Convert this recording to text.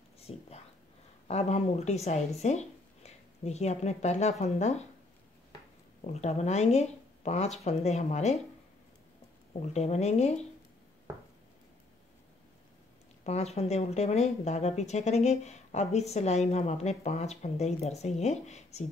सीधा। अब हम उल्टी साइड से देखिए अपने पहला फंदा उल्टा बनाएंगे, 5 फंदे हमारे उल्टे बनेंगे, 5 फंदे उल्टे बने, धागा पीछे करेंगे। अब इस सिलाई में हम अपने 5 फंदे इधर से ये सीधे।